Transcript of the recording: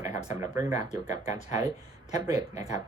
นะครับสำหรับเรื่องราวเกี่ยวกับการใช้แท็บเล็ตนะครับ